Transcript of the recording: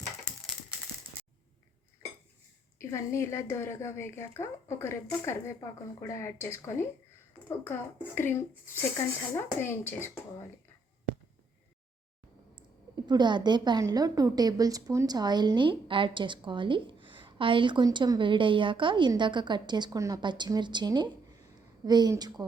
ఇవన్నీ ఇలా దోరగా వేగాక ఒక రెబ్బ కరివేపాకును కూడా యాడ్ చేసుకొని ఒక 3 సెకండ్స్ అలా వేయించేసుకోవాలి. ఇప్పుడు అదే ప్యాన్లో 2 టేబుల్ స్పూన్స్ ఆయిల్ని యాడ్ చేసుకోవాలి. ఆయిల్ కొంచెం వేడయ్యాక ఇందాక కట్ చేసుకున్న పచ్చిమిర్చిని వేయించుకోవాలి.